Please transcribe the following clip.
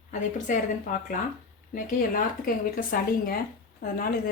அதை எப்படி செய்கிறதுன்னு பார்க்கலாம். இன்றைக்கி எல்லாத்துக்கும் எங்கள் வீட்டில் சளிங்க, அதனால் இது.